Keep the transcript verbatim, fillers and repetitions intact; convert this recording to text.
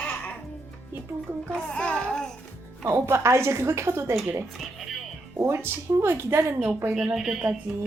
이쁜 꿈 꿨어? 어, 오빠, 아, 이제 그거 켜도 돼, 그래. 옳지. 행복이 기다렸네, 오빠 일어날 때까지.